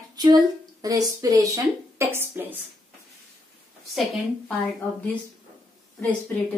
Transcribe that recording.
Actual respiration takes place. Second part of this respiratory.